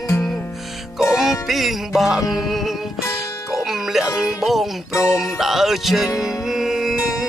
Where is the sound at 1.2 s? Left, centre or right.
Centre.